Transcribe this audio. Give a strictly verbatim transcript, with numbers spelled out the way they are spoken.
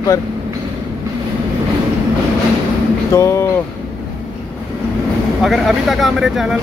पर। तो अगर अभी तक आप मेरे चैनल।